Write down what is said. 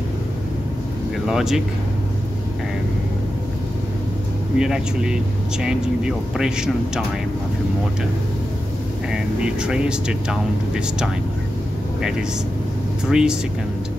The logic, and we are actually changing the operational time of a motor, and we traced it down to this timer, that is 3 seconds.